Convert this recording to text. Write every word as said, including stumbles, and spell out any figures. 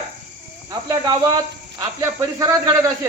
आपल्या गावात, आपल्या परिसरात घडत असेल.